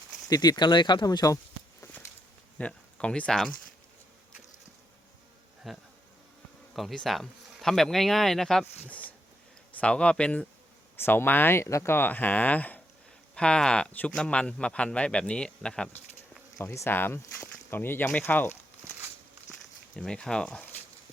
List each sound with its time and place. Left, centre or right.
0.3 s speech: left
2.6 s speech: centre
5.7 s speech: centre
8.9 s a sound: left
9.7 s a man's voice: centre
11.0 s speech: left
13.3 s speech: centre
16.6 s a man's voice: left
20.0 s speech: centre